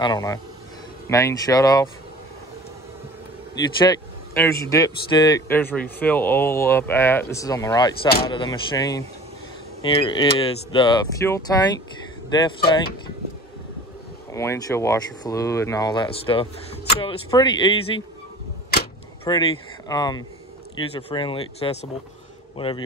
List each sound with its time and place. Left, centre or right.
0.0 s speech: centre
3.8 s speech: centre
14.3 s speech: centre
19.3 s speech: centre